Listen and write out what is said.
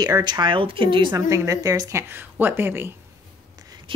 Or child can do something that theirs can't. What, baby?